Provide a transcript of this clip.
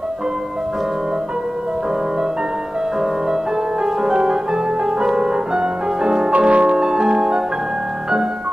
(no speech)